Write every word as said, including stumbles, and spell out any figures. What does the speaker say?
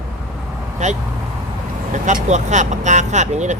ใช้ นะครับ ตัวคาบปากกาคาบอย่างนี้นะ